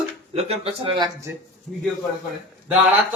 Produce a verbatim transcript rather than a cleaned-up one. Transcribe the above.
লোকের পেছনে লাগছে ভিডিও করে করে। দাঁড়া।